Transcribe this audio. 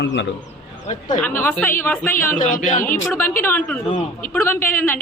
అంటున్నారు. ఆమె వస్తాయి వస్తాయి అంటుండు. ఇప్పుడు పంపినాం అంటుండు. ఇప్పుడు పంపేది ఏందండి?